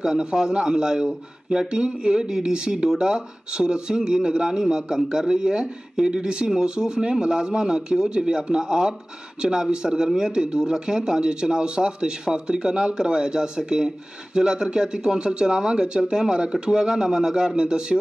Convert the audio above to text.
का नफाज ना अमलायो। यह team ADDC Doda Surat Singh की निगरानी में कम कर रही है। ADDC मौसूफ ने मुलाजमा ना कियो जे वे अपना आप चुनावी सरगर्मियां ते दूर रखें तां जे चुनाव साफ ते शफाफ तरीका नाल करवाया जा सके। जिला तरक्याती कौंसल चुनावां के चलते हमारा कठुआ का नामा नगार ने दस्यो।